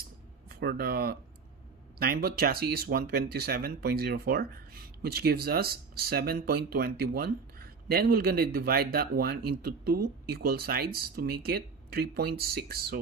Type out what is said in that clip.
For the Ninebot chassis is 127.04, which gives us 7.21. Then we're gonna divide that one into two equal sides to make it 3.6. So